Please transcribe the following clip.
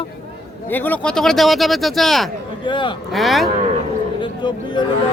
এগুলো কত করে দেওয়া যাবে চাচা? হ্যাঁ।